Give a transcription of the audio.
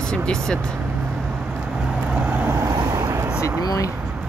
87-й.